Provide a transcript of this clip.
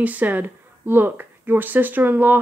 Said, "Look, your sister-in-law